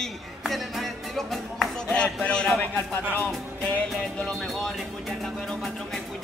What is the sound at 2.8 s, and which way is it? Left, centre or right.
Speech, left.